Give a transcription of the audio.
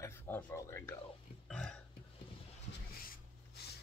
My foam roller go.